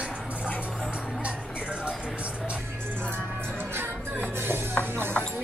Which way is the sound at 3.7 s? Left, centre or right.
Right.